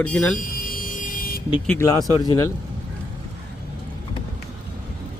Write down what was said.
Original, dickey glass original.